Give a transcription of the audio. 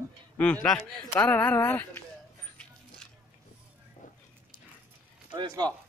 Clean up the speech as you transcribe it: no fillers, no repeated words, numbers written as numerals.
రా రా రా రా రా.